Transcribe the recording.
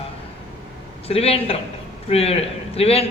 Trivandrum.